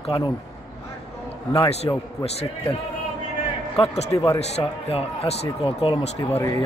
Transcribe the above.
Kanun naisjoukkue sitten kakkosdivarissa ja SJK on kolmosdivariin.